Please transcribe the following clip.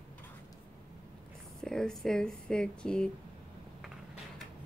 So, so, so cute.